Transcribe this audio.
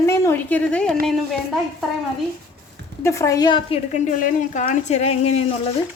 എണ്ണയൊന്നും ഒഴിക്കരുത്, എണ്ണയൊന്നും വേണ്ട, ഇത്രയും മതി. ഇത് ഫ്രൈ ആക്കി എടുക്കേണ്ടിയുള്ളതിന് ഞാൻ കാണിച്ചു തരാം എങ്ങനെയെന്നുള്ളത്.